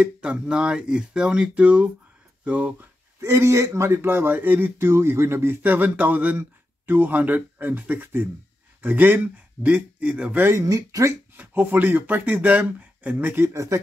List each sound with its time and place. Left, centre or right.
0.0 s speech: centre
3.2 s speech: right; by 10.4 s centre
10.4 s speech: right
11.3 s speech: right
13.5 s speech: right